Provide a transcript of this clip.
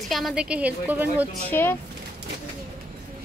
আজকে আমাদেরকে হেল্প করবেন হচ্ছে।